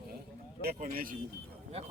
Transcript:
180 મૂકી.